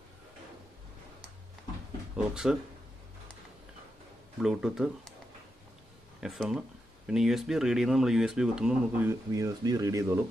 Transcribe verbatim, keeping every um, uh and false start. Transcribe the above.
Aux, Bluetooth, F M, പിന്നെ U S B read ചെയ്യുന്നത് നമ്മൾ U S B കുത്തുമ്പോൾ നമുക്ക് U S B read ചെയ്തോളും.